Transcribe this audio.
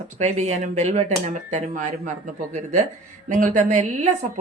Subscribe ചെയ്യാനും bell button അമർത്താനും ആരും മറന്നു പോകരുത്. നിങ്ങൾ തന്ന എല്ലാ സപ്പോർട്ടും.